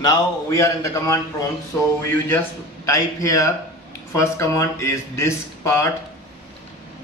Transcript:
Now we are in the command prompt, so you just type here. First command is diskpart.